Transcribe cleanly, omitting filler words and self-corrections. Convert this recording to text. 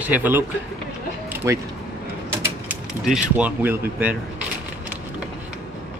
Have a look. Wait. This one will be better.